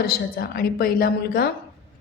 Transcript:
वर्षाचा आणि पहिला मुलगा.